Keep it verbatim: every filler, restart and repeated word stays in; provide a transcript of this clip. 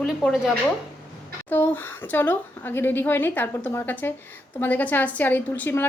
পরে যাব। তো চলো আগে রেডি হয়নি, তারপর তোমার কাছে তোমাদের কাছে আসছি। আর এই তুলসী মালা।